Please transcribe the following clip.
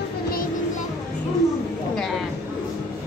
Nee.